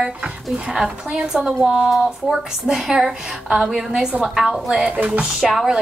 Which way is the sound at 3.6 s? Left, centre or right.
Centre.